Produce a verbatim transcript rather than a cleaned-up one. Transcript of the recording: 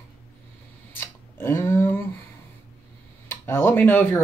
Um, uh, let me know if you're